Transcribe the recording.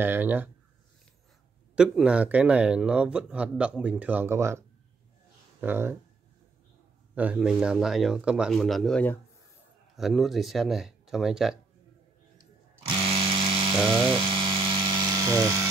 Rồi nhá. Tức là cái này nó vẫn hoạt động bình thường các bạn. Đấy. Rồi mình làm lại cho các bạn một lần nữa nhá. Ấn nút reset này cho máy chạy. Đấy. Rồi.